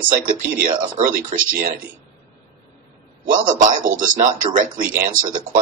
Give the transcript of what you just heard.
Encyclopedia of Early Christianity. While the Bible does not directly answer the